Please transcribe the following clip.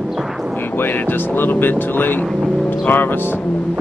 We waited just a little bit too late to harvest.